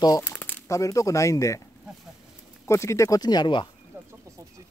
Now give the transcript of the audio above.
と食べるとこないんで、こっち来て、こっちにあるわ。じゃあちょっとそっち。